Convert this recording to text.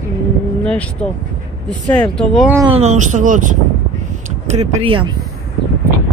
Nešto, desert, ovo ono, šta god. Kreperija.